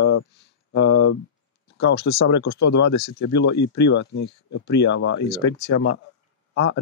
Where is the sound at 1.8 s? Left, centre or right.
Left.